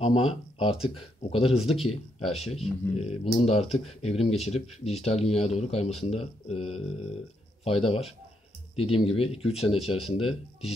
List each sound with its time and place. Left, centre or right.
0.0 s speech: left